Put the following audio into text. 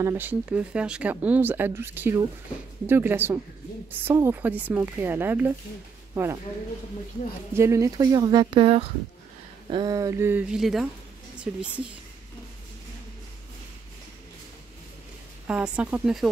La machine peut faire jusqu'à 11 à 12 kg de glaçons sans refroidissement préalable. Voilà. Il y a le nettoyeur vapeur, le Vileda, celui-ci, à 59,90 €.